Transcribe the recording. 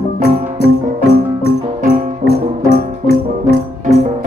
(no speech)